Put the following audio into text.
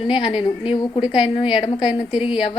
అనెను. నీవు కుడికైనను ఎడమకైనను తిరిగి.